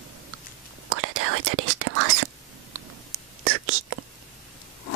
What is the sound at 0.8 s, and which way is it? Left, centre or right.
Whispering, right.